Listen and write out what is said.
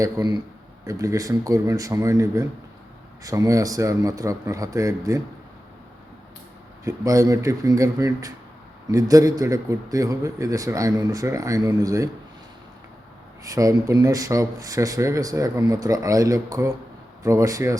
এখন অ্যাপ্লিকেশন করবেন, সময় নেবেন, সময় আছে আর মাত্র আপনার হাতে একদিন। বায়োমেট্রিক ফিঙ্গারপ্রিন্ট নির্ধারিত, এটা করতেই হবে এদেশের আইন অনুসারে, আইন অনুযায়ী। সম্পূর্ণ সব শেষ হয়ে গেছে, এখন মাত্র 2.5 লক্ষ প্রবাসী আছে।